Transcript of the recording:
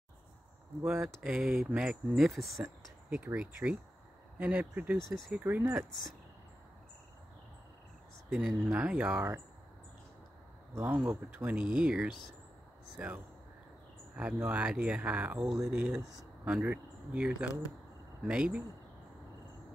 What a magnificent hickory tree, and it produces hickory nuts. It's been in my yard long over 20 years, so I have no idea how old it is. 100 years old, maybe.